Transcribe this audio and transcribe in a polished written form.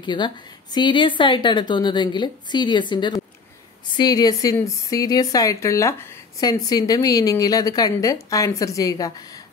Serious ആയിട്ടാണ് തോന്നുന്നതെങ്കിൽ serious ആയിട്ടുള്ള സെൻസിന്റെ മീനിങ്ങിൽ അത് കണ്ട് ആൻസർ ചെയ്യുക.